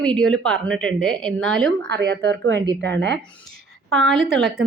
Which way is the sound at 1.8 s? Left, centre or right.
Right.